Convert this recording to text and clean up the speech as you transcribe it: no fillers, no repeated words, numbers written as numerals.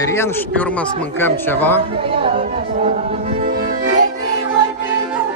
Teren și pe urmă să mâncăm ceva.